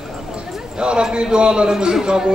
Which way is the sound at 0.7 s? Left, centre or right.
Right.